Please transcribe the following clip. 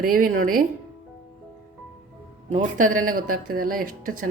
Gravy ನೋಡಿ, ನೋಡ್ತಾ ಇದ್ರೇ ಗೊತ್ತಾಗ್ತಿದೆಲ್ಲ ಎಷ್ಟು ಚೆನ್ನಾಗಿ.